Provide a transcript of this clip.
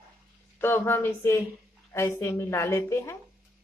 तो अब हम इसे ऐसे मिला लेते हैं।